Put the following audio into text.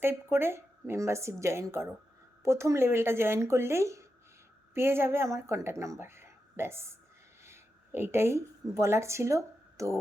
করে membership join করো। প্রথম লেভেলটা জয়েন করলেই পেয়ে যাবে আমার কন্ট্যাক্ট নাম্বার। ব্যাস, এইটাই বলার ছিল। তো।